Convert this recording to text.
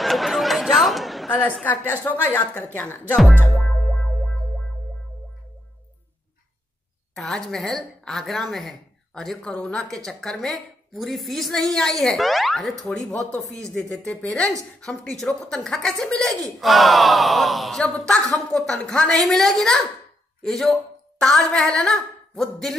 छुट्टी हो गई, जाओ, कल इसका टेस्ट होगा, याद करके आना, जाओ बच्चा लोग। ताजमहल आगरा में है और ये कोरोना के चक्कर में पूरी फीस नहीं आई है। अरे थोड़ी बहुत तो फीस दे देते पेरेंट्स, हम टीचरों को तनख्वाह कैसे मिलेगी? और जब तक हमको तनख्वाह नहीं मिलेगी ना, ये जो ताजमहल है ना वो दिल्ली।